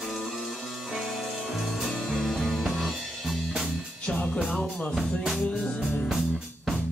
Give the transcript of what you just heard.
Chocolate on my fingers.